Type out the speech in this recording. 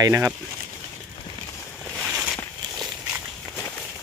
นะครับ